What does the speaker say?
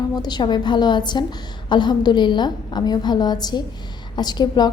রহমতে সবাই ভালো আছেন। আলহামদুলিল্লাহ, আমিও ভালো আছি। আজকে ব্লগ।